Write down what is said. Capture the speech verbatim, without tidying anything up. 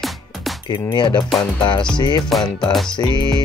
Ini ada fantasi, fantasi.